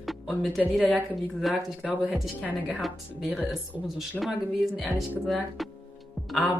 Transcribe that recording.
Und mit der Lederjacke, wie gesagt, ich glaube, hätte ich keine gehabt, wäre es umso schlimmer gewesen, ehrlich gesagt. Aber